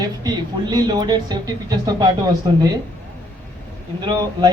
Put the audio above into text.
Safety, fully loaded safety ఫీచర్స్తో పాటు వస్తుంది. ఇందులో.